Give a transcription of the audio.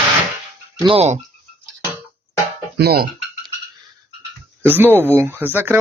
Но. Знову закриваємо.